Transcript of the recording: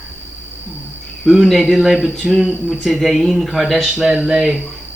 Bu nedenle bütün mütedeyyin kardeşlerle.